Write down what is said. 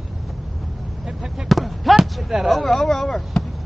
Touch! Get that over, over, over.